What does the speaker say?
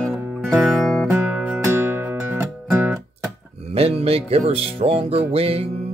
Men make ever stronger wings.